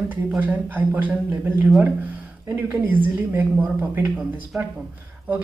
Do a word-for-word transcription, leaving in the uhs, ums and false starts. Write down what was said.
three percent, five percent level reward, and you can easily make more profit from this platform. Okay.